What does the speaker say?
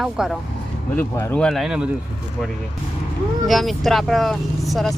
આવું કરો. બધું ભરવા લાઈને બધું છૂટું પડી છે. જો મિત્રો, આપણે સરસ.